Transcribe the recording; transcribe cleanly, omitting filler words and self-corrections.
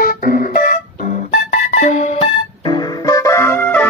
(no speech)